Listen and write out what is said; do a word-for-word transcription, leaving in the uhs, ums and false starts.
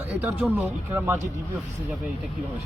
এটার জন্য ইকরাম মাঝে ডিবি অফিসে যাবে, এটা কিভাবে?